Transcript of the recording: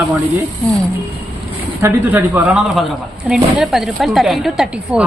బాగుంది ఇది. 30 to 34, 210 రూపాయలు. 210 రూపాయలు, 30 to 34.